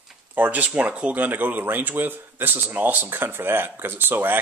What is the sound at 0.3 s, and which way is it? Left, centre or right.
Speech, right.